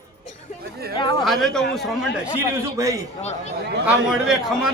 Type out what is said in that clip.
આજે તો હું સોમંડ હસી રહ્યું છું ભાઈ. આ મોડવે ખમા.